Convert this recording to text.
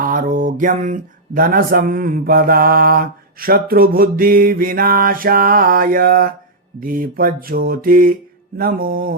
ಆರೋಗ್ಯಂ ಧನ ಸಂಪದಾ ಶತ್ರುಬುದ್ಧಿ ವಿನಾಶಾಯ ದೀಪಜ್ಯೋತಿ ನಮೋ.